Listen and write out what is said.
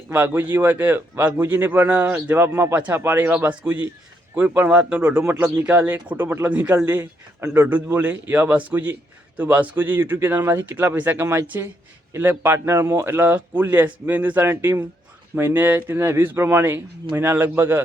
વાઘુજી હોય કે વાઘુજીને પણ જવાબમાં પાછા પાડે એવા બાસ્કુજી. કોઈ પણ વાતનો દોઢો મતલબ નીકાળે, ખોટો મતલબ નીકાળી દે અને દોઢું જ બોલે એવા બાસ્કુજી. તો બાસ્કુજી યુટ્યુબ ચેનલમાંથી કેટલા પૈસા કમાય છે? એટલે પાર્ટનરમાં, એટલે કુલ લેસ બે હિન્દુસ્તાની ટીમ મહિને તેમના વ્યૂઝ પ્રમાણે મહિના લગભગ.